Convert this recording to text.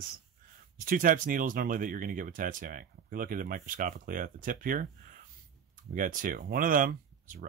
There's two types of needles normally that you're going to get with tattooing. If we look at it microscopically at the tip here, we got two. One of them is